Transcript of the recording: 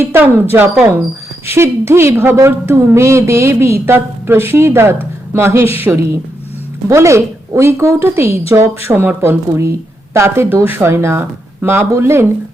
কৃতং জপং সিদ্ধি ভবর্তু মে দেবী তৎপ্রসীদত মহেশ্বরী বলে ওই কৌটোতেই জপ সমর্পণ করি, তাতে দোষ হয় না। মা বললেন,